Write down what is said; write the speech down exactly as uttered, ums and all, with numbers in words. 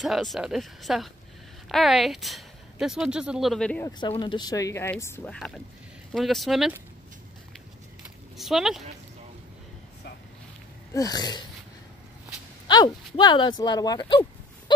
How it sounded. So, all right. This one's just a little video because I wanted to show you guys what happened. You wanna go swimming? Swimming? Ugh. Oh, wow, that's a lot of water. Oh,